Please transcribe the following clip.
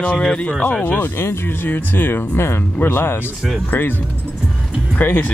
Already. First, oh, look, Andrew's here too. Man, we're last. Crazy. Crazy.